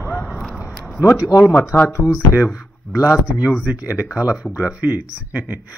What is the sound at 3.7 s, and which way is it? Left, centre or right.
Speech, right.